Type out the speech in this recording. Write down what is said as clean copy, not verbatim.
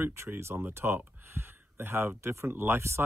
Fruit trees on the top. They have different life cycles.